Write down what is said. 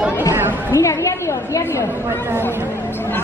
Mira, di adiós, di adiós.